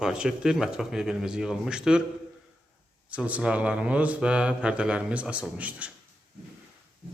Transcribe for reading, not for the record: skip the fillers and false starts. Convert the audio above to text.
Parketdir, mətbəx mebelimiz yığılmışdır. Çılçılaqlarımız və pərdələrimiz asılmışdır.